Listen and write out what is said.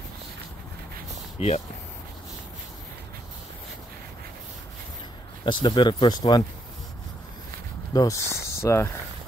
Yeah. That's the very first one. Those.